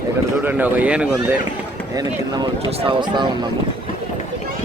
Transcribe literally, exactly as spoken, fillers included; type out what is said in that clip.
ఇక్కడ చూడండి, ఒక ఏనుగు ఉంది. ఏనుగు కింద మనం చూస్తా వస్తా ఉన్నాము.